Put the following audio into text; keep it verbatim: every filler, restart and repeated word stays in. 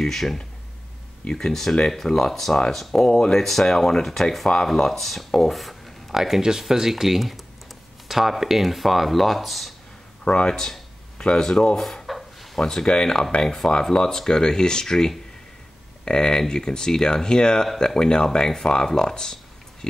You can select the lot size, or let's say I wanted to take five lots off. I can just physically type in five lots, right, close it off. Once again, I bank five lots, go to history, and you can see down here that we now bank five lots.